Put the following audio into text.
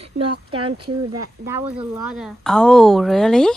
Knocked down too. That was a lot of. Oh, really?